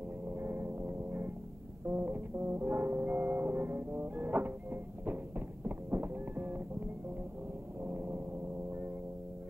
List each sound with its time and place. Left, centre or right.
0.3 s vehicle: right
1.9 s music: right
7.8 s gong: right